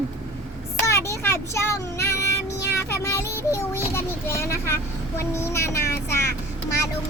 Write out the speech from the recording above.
สวัสดีค่ะพี่ช่องนานาเมียแฟมิลี่ทีวีกันอีกแล้วนะคะ วันนี้นานาจะมาลง